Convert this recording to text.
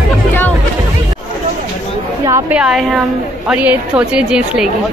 यहाँ पे आए हैं हम और ये सोच रही जीन्स लेगी।